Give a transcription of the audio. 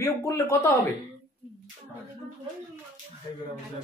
বিয়োগ করলে কত হবে?